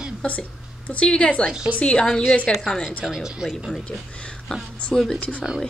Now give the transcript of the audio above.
We'll see. We'll see what you guys like. We'll see. You guys got to comment and tell me what you want to do. It's a little bit too far away.